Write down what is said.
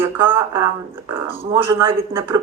Яка може навіть не.